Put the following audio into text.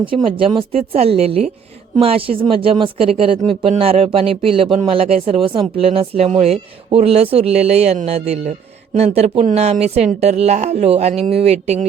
मज्जा मस्तीच चाललेली. मग अशीच मज्जा मस्करी करत मी पण नारळ पाणी पिलं, पण मला काही सर्व संपलं नसल्यामुळे उरलं सुरलेलं यांना दिलं. नंतर पुन्हा आम्ही सेंटरला आलो आणि मी वेटिंग.